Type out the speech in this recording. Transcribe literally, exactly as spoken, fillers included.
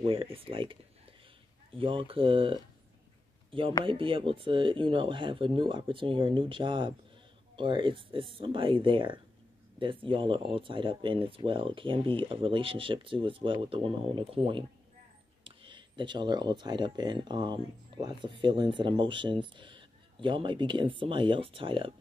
Where it's like y'all could, y'all might be able to, you know, have a new opportunity or a new job, or it's, it's somebody there that y'all are all tied up in as well. It can be a relationship too as well, with the woman holding a coin that y'all are all tied up in. Um, lots of feelings and emotions. Y'all might be getting somebody else tied up.